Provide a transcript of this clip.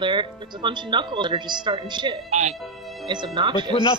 There's a bunch of knuckles that are just starting shit. It's obnoxious. But we're not.